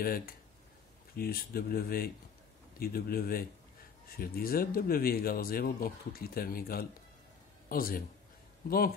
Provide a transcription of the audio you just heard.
plus W dW sur dz, W égale à 0, donc toutes les termes égales à 0. Donc.